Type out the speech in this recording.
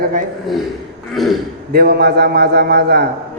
काय? देव माझा माझा माझा.